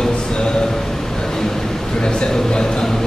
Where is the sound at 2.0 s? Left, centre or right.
Left.